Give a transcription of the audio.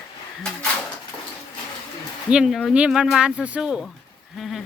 ยิ้มยิ้มหวานๆสู้ๆ